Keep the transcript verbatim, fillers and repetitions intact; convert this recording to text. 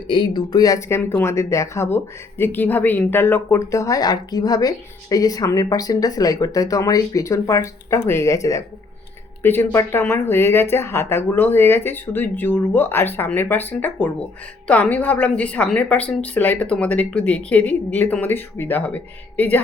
এই দুটোই আজকে আমি তোমাদের দেখাবো যে কিভাবে ইন্টারলক করতে হয় আর কিভাবে এই যে সামনের পার্সেন্টটা সেলাই করতে হয়। তো আমার এই পেছন পার্টটা হয়ে গেছে, দেখো পেছন পার্টটা আমার হয়ে গেছে, হাতাগুলো হয়ে গেছে, শুধু জুড়বো আর সামনের পার্সেন্টটা করব। তো আমি ভাবলাম যে সামনের পার্সেন্ট সেলাইটা তোমাদের একটু দেখিয়ে দিই, দিলে তোমাদের সুবিধা হবে। এই যে।